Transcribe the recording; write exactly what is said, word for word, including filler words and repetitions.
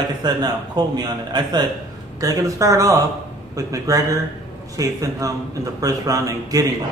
Like I said now, quote me on it. I said they're gonna start off with McGregor chasing him in the first round and getting him.